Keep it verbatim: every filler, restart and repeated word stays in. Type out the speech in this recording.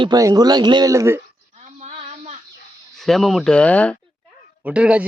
இப்போ எங்கள் ஊரில் இல்லவே இல்லை. சேம்பு முட்டை முட்டை.